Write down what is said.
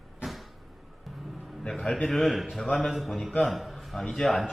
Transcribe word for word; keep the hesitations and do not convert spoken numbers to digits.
네, 갈비를 제거하면서 보니까 아, 이제 안쪽.